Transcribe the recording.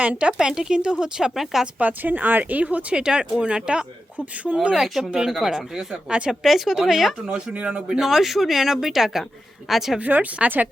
প্যান্টটা কিন্তু হচ্ছে আপনার কাজ পাচ্ছেন। আর এই হচ্ছে এটার ওড়নাটা, খুব সুন্দর একটা প্রিন্ট করা। আচ্ছা, প্রাইস কত ভাইয়া? মাত্র 999 টাকা। 999 টাকা। আচ্ছা ভিউয়ার্স, আচ্ছা।